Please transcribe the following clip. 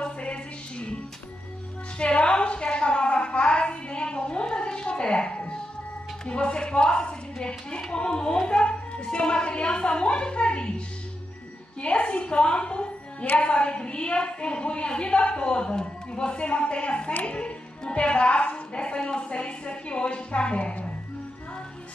Você existir. Esperamos que esta nova fase venha com muitas descobertas, que você possa se divertir como nunca e ser uma criança muito feliz. Que esse encanto e essa alegria perdurem a vida toda e você mantenha sempre um pedaço dessa inocência que hoje carrega.